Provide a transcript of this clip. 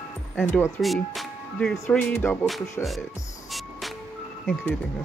and do three double crochets, including this.